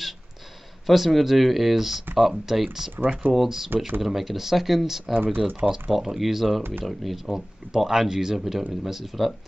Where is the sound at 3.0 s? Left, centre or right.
Right.